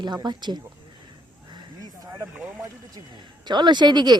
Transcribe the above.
লাফাচ্ছে। চলো সেই দিকে।